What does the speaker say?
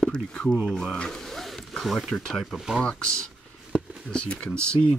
Pretty cool collector type of box, as you can see.